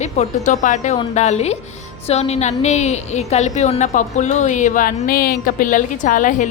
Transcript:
పొట్టుతో పాటే ఉండాలి. సో నేను అన్నీ కలిపి ఉన్న పప్పులు ఇవన్నీ ఇంకా పిల్లలకి చాలా.